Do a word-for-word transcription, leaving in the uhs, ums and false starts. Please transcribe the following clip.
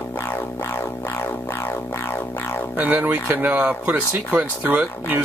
And then we can uh, put a sequence through it. Use